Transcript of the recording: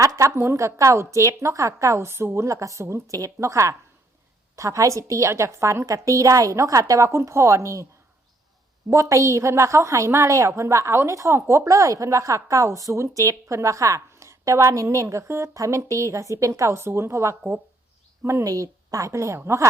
ตัดกับหมุนก็97เนาะค่ะ90แล้วก็07เนาะค่ะ ถ้าไผสิตีเอาจากฝันก็ตีได้เนาะค่ะ แต่ว่าคุณพ่อนี่ บ่ตีเพิ่นว่าเขาให้มาแล้วเพิ่นว่าเอาในท้องกบเลยเพิ่นว่าค่ะ907เพิ่นว่าค่ะ แต่ว่าเน้นๆก็คือถ้าแม่นตีก็สิเป็น90เพราะว่ากบ มันนี่ตายไปแล้วเนาะค่ะ